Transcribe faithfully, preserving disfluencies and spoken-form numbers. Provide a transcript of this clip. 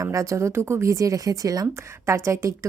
আমরা যতটুকু ভিজিয়ে রেখেছিলাম তার চাইতে একটু।